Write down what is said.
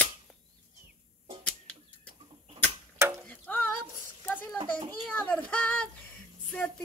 Oh, casi lo tenía, ¿verdad? Se